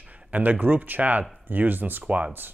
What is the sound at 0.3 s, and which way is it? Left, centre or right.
Speech, right.